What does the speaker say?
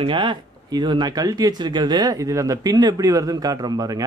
இது நான் கழட்டி வச்சிருக்கிறது. இதில் அந்த பின் எப்படி வருதுன்னு காட்டுறேன் பாருங்க.